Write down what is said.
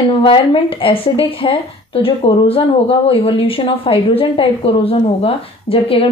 environment acidic है तो जो कोरोजन होगा वो evolution of hydrogen type corrosion होगा, जबकि अगर